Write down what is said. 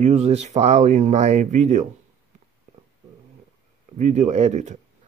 Use this file in my video editor.